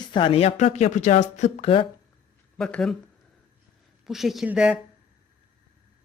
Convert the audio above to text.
Tane yaprak yapacağız tıpkı bakın bu şekilde.